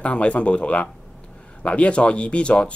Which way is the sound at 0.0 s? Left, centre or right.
Left.